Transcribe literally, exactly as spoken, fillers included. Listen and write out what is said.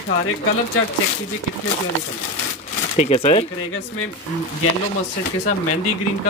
दिखा रहे colour chart check कीजिए, कितने प्यारे कलर। ठीक है सर। एक रहेगा इसमें येलो मस्टर्ड के साथ मेहंदी ग्रीन का।